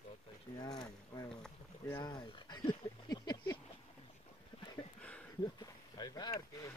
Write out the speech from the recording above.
Ja. Hy werk, hè.